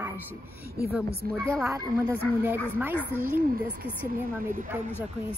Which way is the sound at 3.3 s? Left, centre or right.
Right.